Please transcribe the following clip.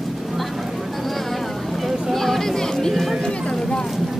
これね、見始めたのが。